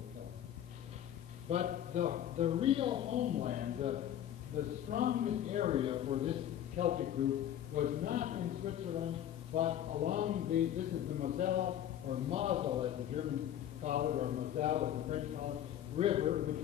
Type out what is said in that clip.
Celts. But the real homeland, the strongest area for this Celtic group was not in Switzerland, but along this is the Moselle, or Mosel as the Germans call it, or Moselle as the French call it, river, which